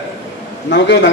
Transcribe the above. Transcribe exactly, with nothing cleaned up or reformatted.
നമുക്ക്.